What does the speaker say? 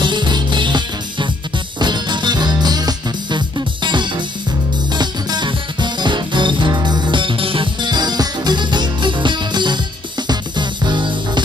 (no speech)